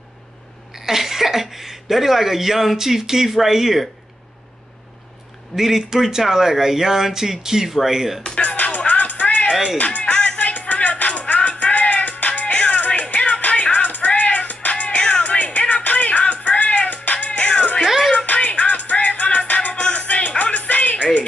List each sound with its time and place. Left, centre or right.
0.7 s speech: centre
5.6 s speech: centre
8.4 s music: left
17.3 s music: left
17.8 s music: centre
18.2 s music: left